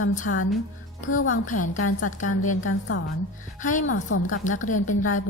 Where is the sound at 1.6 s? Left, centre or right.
Left.